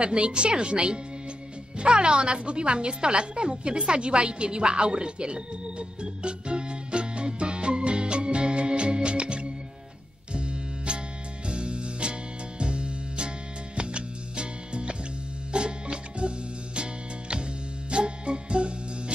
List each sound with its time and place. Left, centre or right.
0.0 s a woman's voice: right
10.3 s music: right